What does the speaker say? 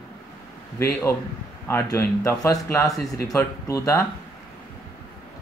Way of are joined. The first class is referred to the